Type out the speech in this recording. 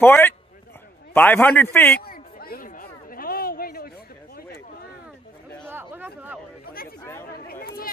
For it. 500 feet. Oh, wait, no, it's Look out for that one.